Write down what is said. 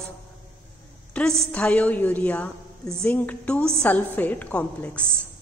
Tris-thiourea zinc 2 sulfate complex.